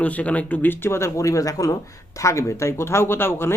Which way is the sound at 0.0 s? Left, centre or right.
Left.